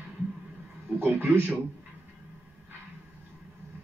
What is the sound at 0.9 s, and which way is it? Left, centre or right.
Speech, right.